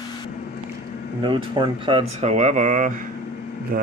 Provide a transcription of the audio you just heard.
No torn pads, however. The